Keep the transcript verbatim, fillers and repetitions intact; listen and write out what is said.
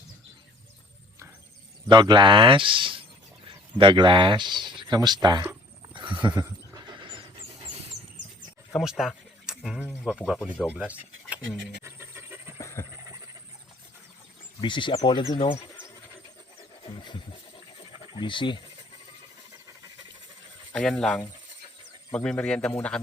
Douglas? Douglas, kamusta? Kamusta? Mm, gwapo-gwapo ni Douglas. Mm. Busy si Apollo dun, no? Busy. Ayan lang. Magmemeryenda muna kami.